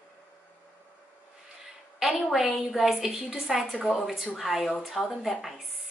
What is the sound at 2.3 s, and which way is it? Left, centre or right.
A woman's voice, centre.